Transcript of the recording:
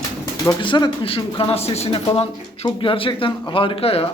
Bakınsana kuşun kanat sesine falan, çok gerçekten harika ya.